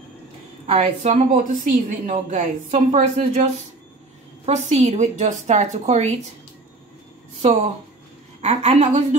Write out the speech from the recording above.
Alright, so I'm about to season it now, guys. Some persons just proceed with just start to curry it. So I'm not going to do